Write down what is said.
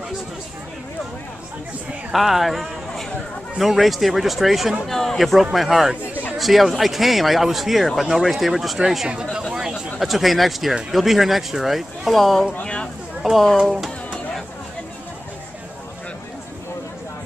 Hi. No race day registration? No. You broke my heart. See, I came, I was here, but no race day registration. That's okay next year. You'll be here next year, right? Hello. Yeah. Hello.